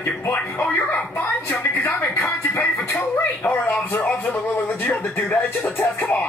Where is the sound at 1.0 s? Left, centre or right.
Left.